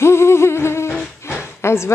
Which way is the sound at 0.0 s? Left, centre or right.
Left.